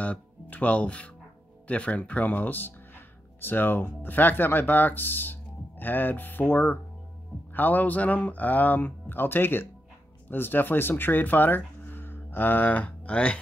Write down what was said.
12 different promos. So the fact that my box had 4 holos in them, I'll take it. There's definitely some trade fodder. I